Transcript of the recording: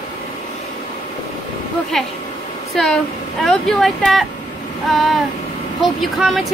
Okay, so I hope you like that. Hope you commented.